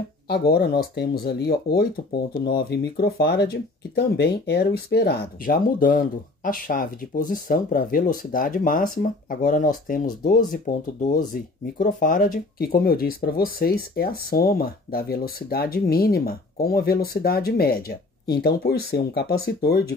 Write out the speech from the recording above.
Agora nós temos ali 8,9 microfarad, que também era o esperado. Já mudando a chave de posição para velocidade máxima, agora nós temos 12,12 microfarad, que, como eu disse para vocês, é a soma da velocidade mínima com a velocidade média. Então, por ser um capacitor de